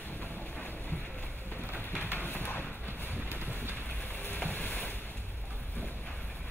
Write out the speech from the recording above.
(no speech)